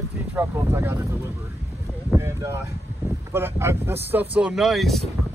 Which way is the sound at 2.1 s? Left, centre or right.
Centre.